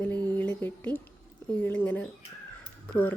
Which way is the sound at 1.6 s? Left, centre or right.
Centre.